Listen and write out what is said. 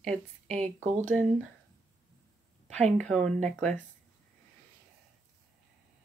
It's a golden pinecone necklace.